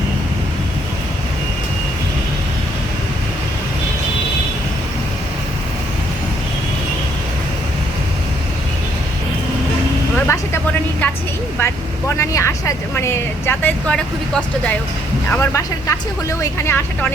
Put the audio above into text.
আমার বাসাটা বনানীর কাছেই, বাট বনানী আসা মানে যাতায়াত করাটা খুবই কষ্টদায়ক। আমার বাসার কাছে হলেও এখানে আসাটা অনেক।